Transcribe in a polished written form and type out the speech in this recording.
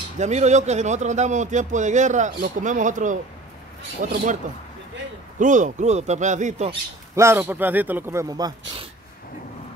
Ya miro yo que si nosotros andamos en tiempo de guerra, nos comemos otro muerto. Crudo, crudo, por pedacito. Claro, por pedacito lo comemos, va.